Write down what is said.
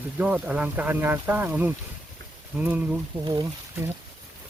สุดยอดอลังการงานสร้างเอานู่น นู่นนู่นโอ้โหนี่ครับ